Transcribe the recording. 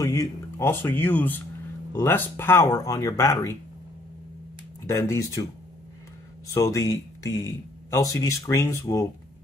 Also use less power on your battery than these two. So the LCD screens will